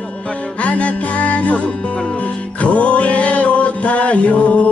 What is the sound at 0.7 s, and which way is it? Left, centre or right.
Music, left.